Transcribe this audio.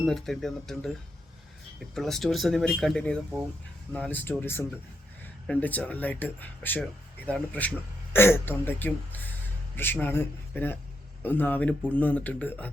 നിർത്തേണ്ടി വന്നിട്ടുണ്ട്. ഇപ്പോഴുള്ള സ്റ്റോറീസ് അതേമാതിരി കണ്ടിന്യൂ ചെയ്ത് പോകും. 4 സ്റ്റോറീസ് ഉണ്ട് 2 ചാനലായിട്ട്. പക്ഷേ ഇതാണ് പ്രശ്നം, തൊണ്ടയ്ക്കും പ്രശ്നമാണ്. പിന്നെ നാവിന് പുണ്ണ് വന്നിട്ടുണ്ട്.